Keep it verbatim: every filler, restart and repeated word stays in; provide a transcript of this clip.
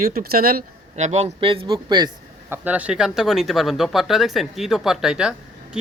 YouTube channel এবং Facebook page, আপনারা সেখান থেকেও নিতে পারবেন। দোপাট্টা দেখছেন কি দোপাট্টা এটা?